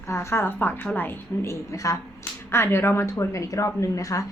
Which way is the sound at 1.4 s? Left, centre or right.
Left.